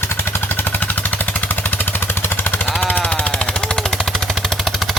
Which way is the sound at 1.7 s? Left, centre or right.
Left.